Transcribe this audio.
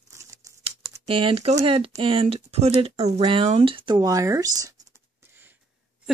And go ahead and put it around the wires. The